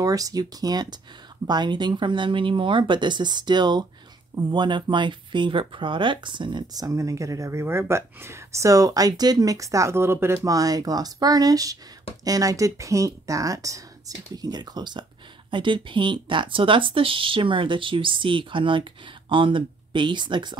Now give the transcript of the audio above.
So you can't buy anything from them anymore, but this is still one of my favorite products, and I'm gonna get it everywhere. But so I did mix that with a little bit of my gloss varnish, and I did paint that. Let's see if we can get a close up. I did paint that. So that's the shimmer that you see kind of like on the base, like